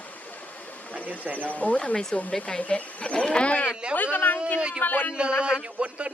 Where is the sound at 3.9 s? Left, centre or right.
Left.